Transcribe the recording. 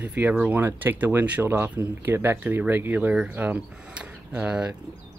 If you ever want to take the windshield off and get it back to the regular